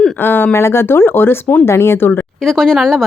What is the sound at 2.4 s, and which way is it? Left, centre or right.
Speech, centre.